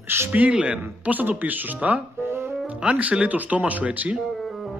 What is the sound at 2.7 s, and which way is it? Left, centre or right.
Speech, right.